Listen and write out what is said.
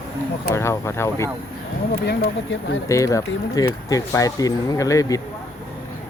ข้อเท้า ข้อเท้าบิด มันบ่เป็นหยังดอก บ่เจ็บ มันเตะแบบถืกปลายตีนมันก็เลยบิด